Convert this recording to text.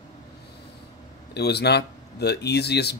It was not the easiest